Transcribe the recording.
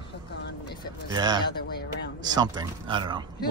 Hook on if it was the other way around. Something. I don't know.